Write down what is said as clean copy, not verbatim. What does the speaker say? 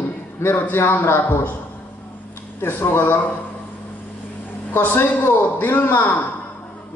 मेरो चिहान राखोस्। तेस्रो गजल, कसैको दिलमा।